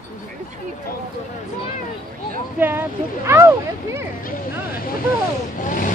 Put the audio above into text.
Ow!